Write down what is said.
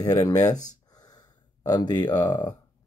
Hit and miss on the